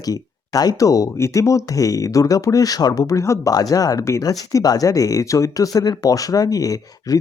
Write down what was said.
তাই তো ইতিমধ্যেই দুর্গাপুরের সর্ববৃহৎ বাজার বেনাচিতি বাজারে চৈত্র সেলের পসরা নিয়ে।